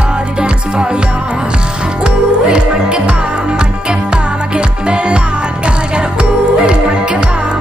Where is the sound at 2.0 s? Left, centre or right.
Right.